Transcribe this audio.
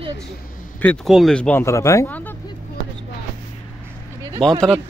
Ped kollej ban taraf, ha? Banda ped kollej bor. Ban taraf.